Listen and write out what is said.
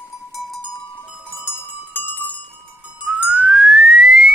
(no speech)